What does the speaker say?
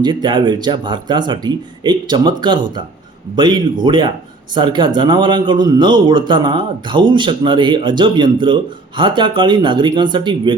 म्हणजे त्यावेळच्या भारतासाठी एक चमत्कार होता. बैल, घोड्या सारख्या जनावरांकडून न ओढताना धावू शकणारे हे अजब यंत्र हा त्या काळी नागरिकांसाठी.